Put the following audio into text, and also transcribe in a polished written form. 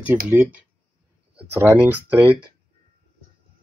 Lead, it's running straight.